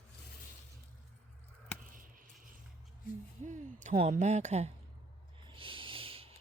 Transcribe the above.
หอมมากค่ะ